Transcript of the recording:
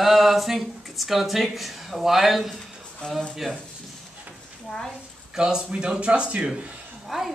I think it's gonna take a while. Yeah. Why? Because we don't trust you. Why?